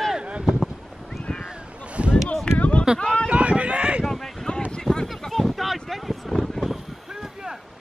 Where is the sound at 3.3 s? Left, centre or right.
Right.